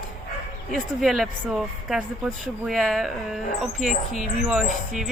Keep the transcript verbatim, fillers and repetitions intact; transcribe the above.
Jest tu wiele psów, każdy potrzebuje y, opieki, miłości.